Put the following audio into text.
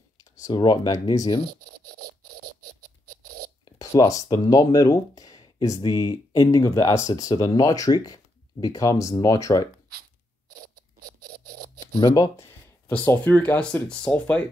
So we'll write magnesium plus the non-metal is the ending of the acid. So the nitric becomes nitrate. Remember, for sulfuric acid, it's sulfate.